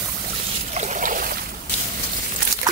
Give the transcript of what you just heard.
(no speech)